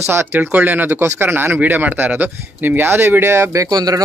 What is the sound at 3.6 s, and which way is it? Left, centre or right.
Speech, right.